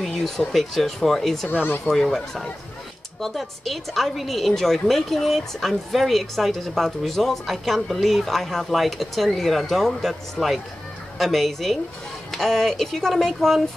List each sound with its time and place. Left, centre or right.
0.0 s a woman's voice: centre
1.5 s speech: left
1.9 s a woman's voice: centre